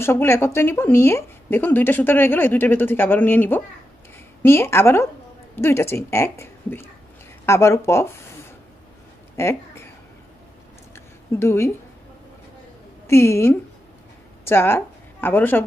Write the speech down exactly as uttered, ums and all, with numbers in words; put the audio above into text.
সবগুলো একত্রে নিব, নিয়ে দেখুন দুইটা সুতা রয়ে গেল, এই দুইটার ভেতর থেকে আবারও নিয়ে নিব, নিয়ে আবারও দুইটা চেইন, এক দুই, আবারও পফ, এক দুই তিন চার, আবারও সব।